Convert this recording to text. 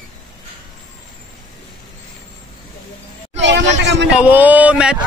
वो मैं।